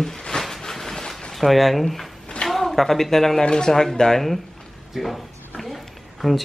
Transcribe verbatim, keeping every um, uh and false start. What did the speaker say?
So, ayan. Kakabit na lang namin sa hagdan.